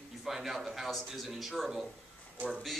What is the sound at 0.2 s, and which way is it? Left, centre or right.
A man's voice, centre.